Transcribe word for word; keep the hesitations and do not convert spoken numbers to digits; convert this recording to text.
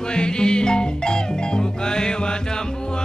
Kweli ukae watambua.